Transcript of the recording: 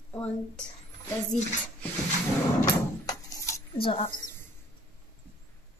Und das sieht so aus.